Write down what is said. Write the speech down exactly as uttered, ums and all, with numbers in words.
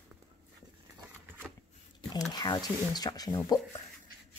A how-to instructional book.